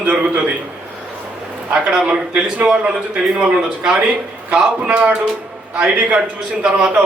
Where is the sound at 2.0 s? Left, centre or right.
Right.